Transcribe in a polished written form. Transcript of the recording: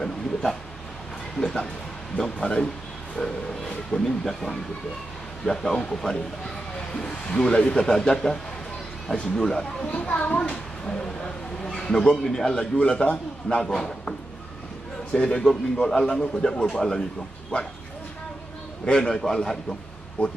Non hiɓe tampi, hiɓe tampi. Donc haray ko nin jakka on ittirtee. Jakka on ko farilla. Juula ittataa jakka, hay si juulaali. No gomɗini Allah juulataa, na goonga. Seede gomɗingol Allah ngol ko jaɓugol ko Allah wi'i kon, waɗa. Reeno e ko Allah haɗi kon.